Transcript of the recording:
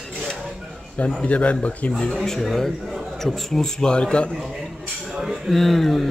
Bir de ben bakayım bir şey olarak. Çok sulu sulu, harika.